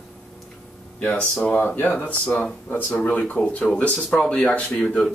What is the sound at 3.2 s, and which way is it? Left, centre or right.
Speech, left.